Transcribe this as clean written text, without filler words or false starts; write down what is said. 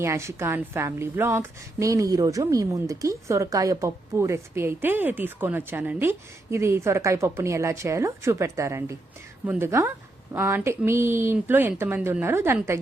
Yashika and family vlogs. నేను ఈరోజు మీ ముందుకి సొరకాయ పప్పు రెసిపీ అయితే తీసుకొని వచ్చానండి. ఇది సొరకాయ పప్పుని ఎలా చేయాలో చూపెడతారండి. ముందుగా అంటే మీ ఇంట్లో ఎంతమంది ఉన్నారో దానికి